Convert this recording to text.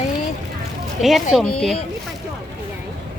ไปเฮ็ดส้มติ